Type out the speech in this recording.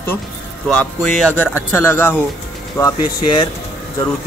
तो आपको ये अगर अच्छा लगा हो तो आप ये शेयर ज़रूर।